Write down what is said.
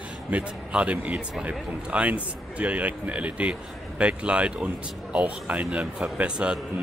Mit HDMI 2.1, direkten LED Backlight und auch einem verbesserten